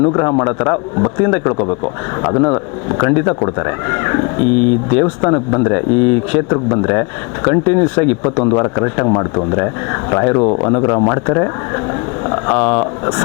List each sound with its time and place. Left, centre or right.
0.0 s speech: left
7.4 s speech: left